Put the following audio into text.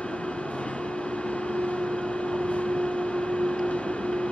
(no speech)